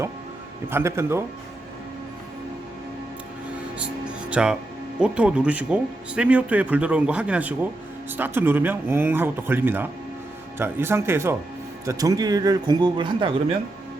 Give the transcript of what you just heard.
이 반대편도 자, auto 누르시고 semi-auto에 불 들어온 거 확인하시고 스타트 누르면 웅 하고 또 걸립니다. 자, 이 상태에서 자, 전기를 공급을 한다 그러면.